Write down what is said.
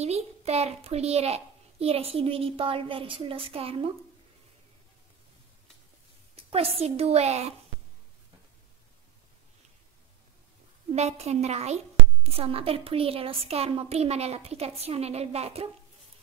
Per pulire i residui di polvere sullo schermo. Questi due wet and dry, insomma, per pulire lo schermo prima dell'applicazione del vetro.